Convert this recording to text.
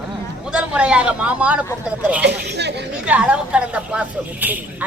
முதல் முறையாக மாமான்னு கூப்பிட்டிருக்கிறேன். உன் மீது அளவு கடந்த பாசம்.